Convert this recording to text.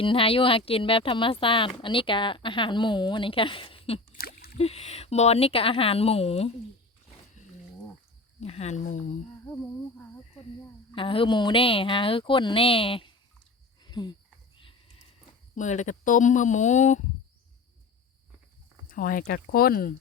หาอยู่หากินแบบธรรมชาติ อันนี้ก็อาหารหมูนี่ค่ะ บอนนี่ก็อาหารหมู อาหารหมู หาเฮือหมู หาเฮือคนย่า หาเฮือหมูแน่ หาเฮือคนแน่ มือแล้วก็ต้มเฮือหมู หอยกับคน